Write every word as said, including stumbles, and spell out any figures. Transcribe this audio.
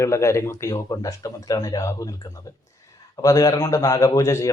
കാര്യങ്ങൾക്ക് യോഗമുണ്ട്. അഷ്ടമത്തിലാണ് രാഹു നിൽക്കുന്നത്. അപ്പോൾ അത് കാരണം കൊണ്ട് നാഗപൂജ ചെയ്യണം.